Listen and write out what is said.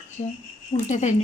उल्टे साईडने.